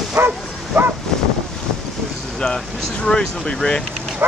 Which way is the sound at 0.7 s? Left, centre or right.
Right.